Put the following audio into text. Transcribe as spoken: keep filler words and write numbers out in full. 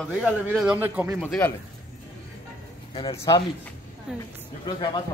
Dígale, mire de dónde comimos, dígale. En el Sammy. Yo creo que se llama.